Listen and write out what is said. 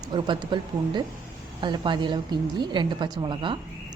ஒரு 10 பல் பூண்டு, அதில் பாதி அளவுக்கு இஞ்சி, 2 பச்சை மிளகா.